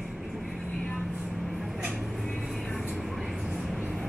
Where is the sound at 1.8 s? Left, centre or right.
Centre.